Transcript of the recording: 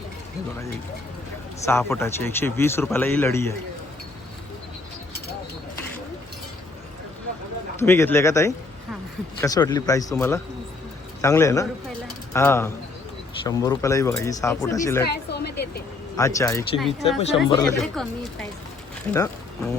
हे बघा, एक 6 फुटाची 120 रुपयाला ही लढी आहे. तुम्ही घेतले का ताई? कसं वाटली प्राईस तुम्हाला? चांगले आहे ना? रुपयाला. हां, 100 रुपयाला ही बघा, ही 6 फुटाची लढ. 100 में देते. अच्छा, 120 आहे पण 100ला दे. कमी प्राइस. है ना?